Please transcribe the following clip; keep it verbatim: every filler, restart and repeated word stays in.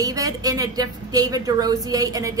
David in a diff- David Desrosiers in a